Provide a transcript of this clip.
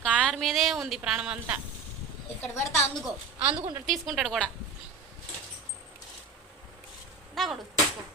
Car మీదే ఉంది ప్రాణం అంతా. ఇక్కడ పెడతా, అందుకో. అందుకుంటాడు, తీసుకుంటాడు కూడా. దాగుడు.